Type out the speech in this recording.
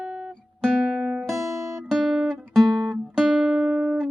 (no speech)